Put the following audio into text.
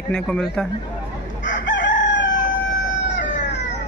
देखने को मिलता है।